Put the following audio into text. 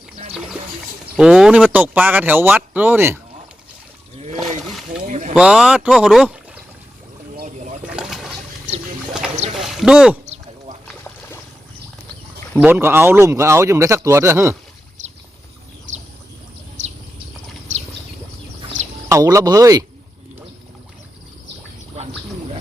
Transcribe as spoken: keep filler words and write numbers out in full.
โอ้นี่มาตกปลากันแถววัดโอ้เนี่ย ปลาทั่วเขาดู ดู บนก็เอาลุ่มก็เอายังไม่ได้สักตัวเด้อฮะ เอาละเฮ้ย